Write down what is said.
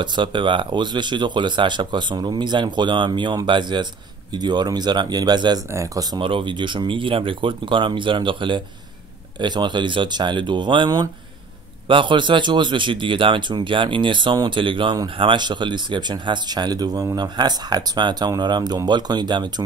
واتساپ و عضو بشید و خلاصه هر شب custom room می‌زنیم. خودم هم میام بعضی از ویدیوها رو می‌ذارم، یعنی بعضی از custom رو ویدیوشو می‌گیرم، رکورد می‌کنم، می‌ذارم داخل احتمال خیلی زیاد channel دوممون. و خلاصه بچه عضو بشید دیگه، دمتون گرم. این اینستامون، تلگراممون همش داخل description هست، channel دوممون هم هست، حتما حتما اونا رو هم دنبال کنید. دمتون.